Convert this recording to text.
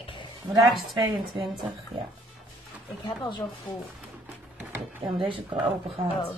Vandaag is 22, ja. Ik heb al zo vol. Ja, maar deze heb ik al open gehad. Oh.